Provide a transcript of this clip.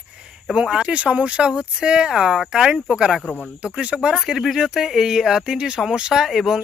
এবং আরেকটি সমস্যা হচ্ছে কারেন্ট পোকার আক্রমণ। তো কৃষক ভাই, আজকের ভিডিওতে এই তিনটি সমস্যা এবং